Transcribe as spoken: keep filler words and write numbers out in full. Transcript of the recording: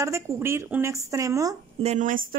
De cubrir un extremo de nuestro.